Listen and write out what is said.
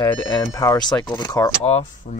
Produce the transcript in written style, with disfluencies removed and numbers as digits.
Ahead and power cycle the car off.